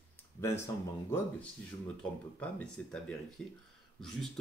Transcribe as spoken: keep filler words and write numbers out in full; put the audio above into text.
Vincent Van Gogh, si je ne me trompe pas, mais c'est à vérifier, juste.